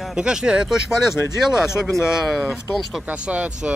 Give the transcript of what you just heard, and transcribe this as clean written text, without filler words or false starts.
Ну, конечно, это очень полезное дело, особенно в том, что касается